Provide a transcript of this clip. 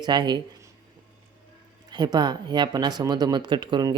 आहे. हे पहा, हे आपण असं मधोमध कट करून.